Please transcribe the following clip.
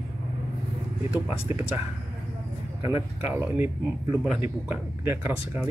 Itu pasti pecah. Karena kalau ini belum pernah dibuka, dia keras sekali.